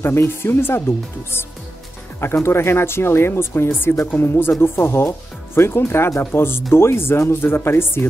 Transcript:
Também filmes adultos. A cantora Renatinha Lemos, conhecida como Musa do Forró, foi encontrada após 2 anos desaparecida.